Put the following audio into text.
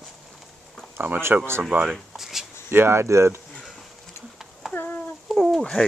I'm gonna choke somebody. Yeah, I did. Oh, hey.